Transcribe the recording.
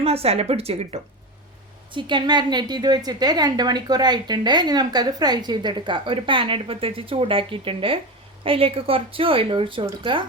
മസാല പിടിച്ച് കിട്ടും. Chicken marinate ചെയ്ത് വെച്ചിട്ട് 2 മണിക്കൂറായിട്ടുണ്ട്. ഇനി നമുക്കത് ഫ്രൈ ചെയ്തെടുക്കാം. ഒരു പാൻ അടുപ്പത്ത് വെച്ച് ചൂടാക്കിയിട്ടുണ്ട്. അതിലേക്ക് കുറച്ച് ഓയിൽ ഒഴിച്ചു കൊടുക്കുക.